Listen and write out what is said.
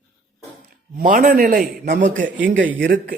மனநிலை நமக்கு இங்க இருக்கு.